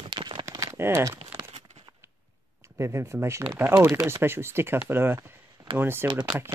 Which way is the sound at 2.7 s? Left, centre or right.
Right.